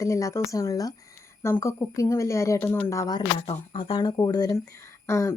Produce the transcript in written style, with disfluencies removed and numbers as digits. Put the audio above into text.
വീട്ടിലില്ലാത്ത ദിവസങ്ങളിൽ നമുക്ക് കുക്കിംഗ് വലിയ കാര്യമായിട്ടൊന്നും ഉണ്ടാവാറില്ല കേട്ടോ. അതാണ് കൂടുതലും.